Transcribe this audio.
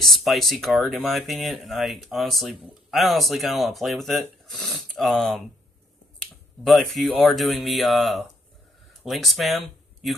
Spicy card in my opinion, and I honestly kind of want to play with it. But if you are doing the link spam, you